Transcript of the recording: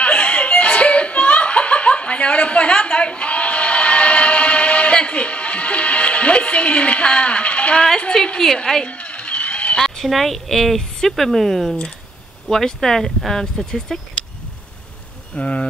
You're too far. I know it off by heart though. That's it. We sing it in the car. Oh, that's too cute. Tonight is supermoon. What is the statistic?